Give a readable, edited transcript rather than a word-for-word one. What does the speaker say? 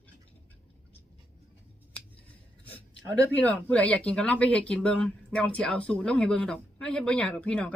เอาเด้อพี่น้องผู้ใดอยากกินก็ลองไปเฮ็ดกินเบิ่งเดี๋ยวสิเอาสูตรลงให้เบิ่งดอกไม่เฮ็ดบ่ยากดอกพี่น้อง